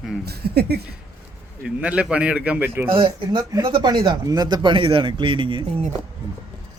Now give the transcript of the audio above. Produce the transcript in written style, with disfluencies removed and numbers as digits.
ഇന്നല്ലേ പണിയെടുക്കാൻ പറ്റുള്ളൂ. അതെ, ഇന്നത്തെ പണി ഇതാണ്. ഇന്നത്തെ പണി ഇതാണ്, ക്ലീനിങ്. ഇങ്ങനെ.